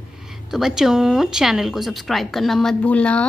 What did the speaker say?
तो बच्चों, चैनल को सब्सक्राइब करना मत भूलना।